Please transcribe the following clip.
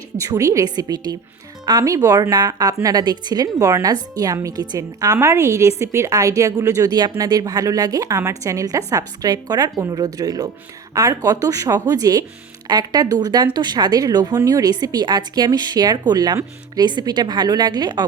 ঝুড়ি রেসিপিটি। আমি বর্ণা, আপনারা দেখছিলেন বর্ণাজ ইয়াম্মি কিচেন। আমার এই রেসিপির আইডিয়াগুলো যদি আপনাদের ভালো লাগে, আমার চ্যানেলটা সাবস্ক্রাইব করার অনুরোধ রইল। আর কত সহজে একটা দুর্দান্ত স্বাদের লোভনীয় রেসিপি আজকে আমি শেয়ার করলাম। রেসিপিটা ভালো লাগলে